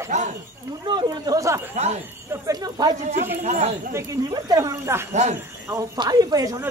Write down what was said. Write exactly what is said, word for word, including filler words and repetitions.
முன்னூறு தோசை இந்த பெண்ணை பாய்ச்சிச்சு. இன்னைக்கு நிமித்தம் வேணும்டா. அவன் பாவி பையன் சொன்ன.